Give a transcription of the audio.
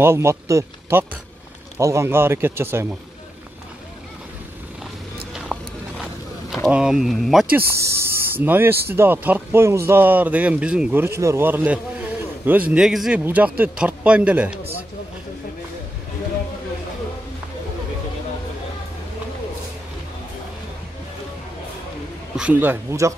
Маалыматты так алганга аракет жасаймын. Матиз навести дагы тартып коюңуздар деген биздин көрүүчүлөр бар эле. Өзү негизи бул жакты тартпайм деле. Ушундай бул жак.